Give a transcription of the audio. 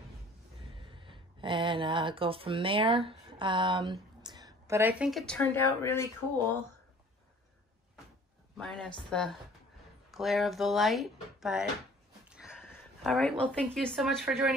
And go from there. But I think it turned out really cool, minus the glare of the light. But all right, well, thank you so much for joining.